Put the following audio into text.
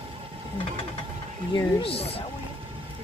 In years.